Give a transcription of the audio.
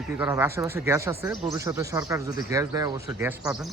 বিক্রি করা হবে। আশেপাশে গ্যাস আছে, ভবিষ্যতে সরকার যদি গ্যাস দেয় অবশ্যই গ্যাস পাবেন।